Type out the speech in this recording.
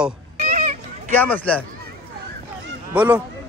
क्या मसला है बोलो।